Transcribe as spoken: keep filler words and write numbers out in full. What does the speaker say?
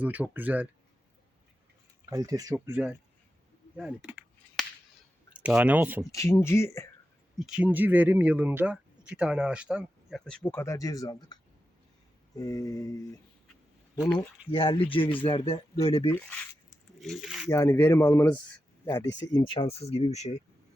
Çok güzel. Kalitesi çok güzel. Yani Daha ne olsun? ikinci ikinci verim yılında iki tane ağaçtan yaklaşık bu kadar ceviz aldık. Ee, bunu yerli cevizlerde böyle bir yani verim almanız neredeyse imkansız gibi bir şey.